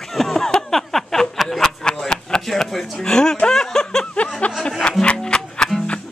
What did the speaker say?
I didn't know if you were like, you can't play two more, play one.